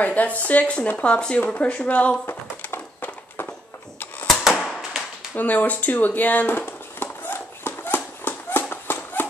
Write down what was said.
Alright, that's 6, and it pops the overpressure valve. And there was 2 again.